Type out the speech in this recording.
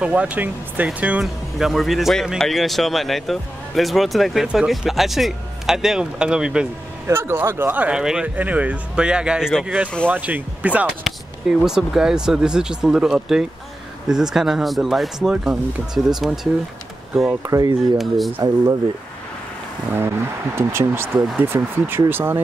For watching. Stay tuned. We got more videos coming. Wait, are you gonna show them at night though? Let's roll to that clip. Okay. Actually, I think I'm gonna be busy. I'll go. All right. Ready? But anyways, but yeah, guys, thank you guys for watching. Peace out. Hey, what's up, guys? So this is just a little update. This is kind of how the lights look. You can see this one too. Go all crazy on this. I love it. You can change the different features on it.